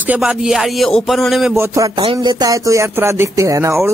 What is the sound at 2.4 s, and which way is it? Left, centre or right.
Speech, right.